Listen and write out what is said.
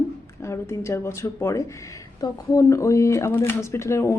আরও 3-4 বছর পরে। তখন ওই আমাদের হসপিটালের।